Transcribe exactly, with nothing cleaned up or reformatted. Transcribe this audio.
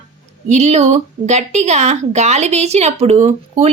ఇల్లు గట్టిగా గాలి వీచినప్పుడు కూలి.